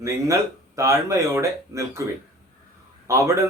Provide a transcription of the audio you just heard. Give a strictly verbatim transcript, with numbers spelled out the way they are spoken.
നിങ്ങൾ താഴ്മയോടെ നിൽക്കുവിൻ. അവിടെ.